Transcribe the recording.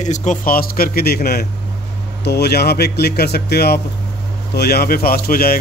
इसको फास्ट करके देखना है तो यहाँ पे क्लिक कर सकते हो आप, तो यहाँ पे फास्ट हो जाएगा।